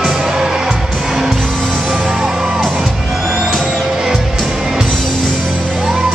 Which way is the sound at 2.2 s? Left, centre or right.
Centre.